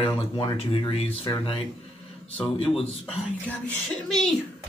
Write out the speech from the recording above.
Around like 1 or 2 degrees Fahrenheit. So it was, oh, you gotta be shitting me!